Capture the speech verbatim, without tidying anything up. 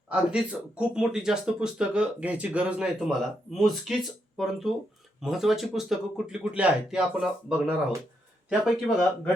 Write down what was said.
अगदीच खूप मोठी जास्त पुस्तकं घ्यायची गरज नाही तुम्हाला, मोजकीच परंतु महत्त्वाची पुस्तकं कुठली कुठली आहेत ते आपण बघणार आहोत. त्यापैकी बघा.